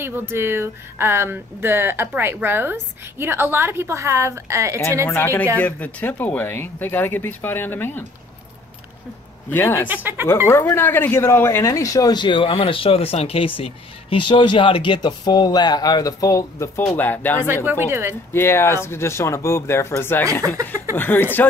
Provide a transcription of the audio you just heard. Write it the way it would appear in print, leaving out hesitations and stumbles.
We'll do the upright rows. You know, a lot of people have a tendency And we're not going to give the tip away. They got to get Beachbody On Demand. Yes. We're not going to give it all away. And then he shows you, I'm going to show this on Casey. He shows you how to get the full lat, or the full lat down here. I was like, what are we doing? Yeah, I was just showing a boob there for a second. We show